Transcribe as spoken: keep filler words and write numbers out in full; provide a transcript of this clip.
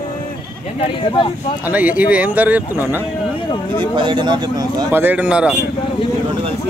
అన్న ఇవి ఏం ధర చెప్తున్నావు అన్న? ఇది పదిహేడున్నర చెప్తున్నాను సార్. పదిహేడున్నర. రెండు కలిసి.